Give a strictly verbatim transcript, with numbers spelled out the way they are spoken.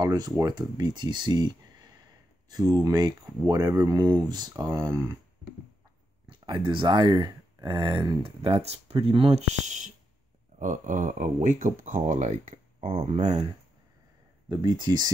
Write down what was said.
Worth of B T C to make whatever moves um, I desire. And that's pretty much a, a, a wake-up call. Like, oh man, the B T C.